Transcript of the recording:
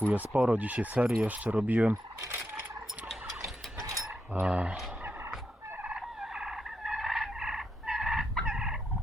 Sporo dzisiaj serii jeszcze robiłem.